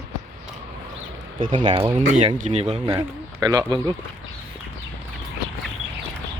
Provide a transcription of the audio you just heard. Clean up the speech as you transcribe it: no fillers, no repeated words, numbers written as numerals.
ไปทางหนาว่ามันมีหยังกินอีกบ่ทางหนาไปเลาะเบิ่งดู